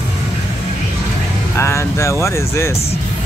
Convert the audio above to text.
And what is this?